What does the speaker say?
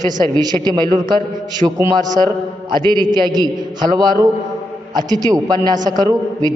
Professor V Shetty Mailurkar, Shivakumar sir, ಅದೇ ರೀತಿಯಾಗಿ ಹಲವಾರು ಅತಿಥಿ ಉಪನ್ಯಾಸಕರು.